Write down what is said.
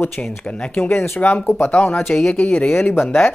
वो चेंज करना है, क्योंकि इंस्टाग्राम को पता होना चाहिए कि ये रियली बंदा है।